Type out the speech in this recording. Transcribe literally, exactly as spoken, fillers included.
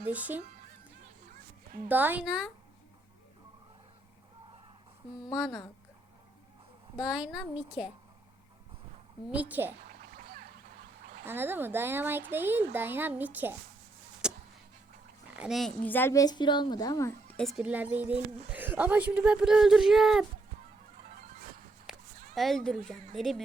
Kardeşim. Dyna Manak. Dynamike. Mike. Anladın mı? Dynamite değil, Dynamike. Yani güzel bir espri olmadı ama espriler de iyi değil. Ama şimdi ben bunu öldüreceğim. Öldüreceğim dedim.